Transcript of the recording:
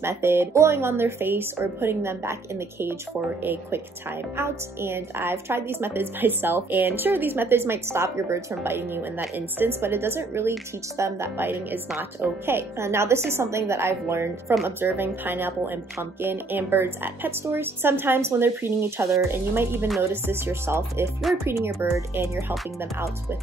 Method, blowing on their face, or putting them back in the cage for a quick time out. And I've tried these methods myself, and sure, these methods might stop your birds from biting you in that instance, but it doesn't really teach them that biting is not okay. Now, this is something that I've learned from observing Pineapple and Pumpkin and birds at pet stores. Sometimes when they're preening each other, and you might even notice this yourself if you're preening your bird and you're helping them out with